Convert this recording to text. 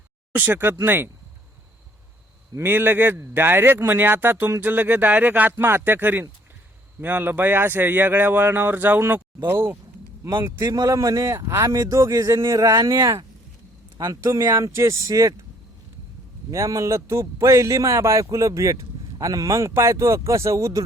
शकत नाही. मी लगेच डायरेक्ट म्हणे, आता तुमचे लगेच डायरेक्ट आत्महत्या करीन. मी म्हणलं, बाई, अशा वेगळ्या वळणावर जाऊ नको भाऊ. मग ती मला म्हणे, आम्ही दोघे जणी राण्या आणि तुम्ही आमचे शेठ. मी म्हणलं, तू पहिली माझ्या बायकोला भेट आणि मग पाय तो कसं उद.